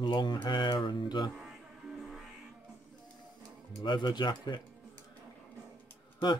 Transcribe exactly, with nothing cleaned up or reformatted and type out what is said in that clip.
Long hair and uh, leather jacket. Huh.